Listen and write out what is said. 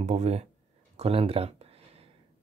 Dębowy kolendra.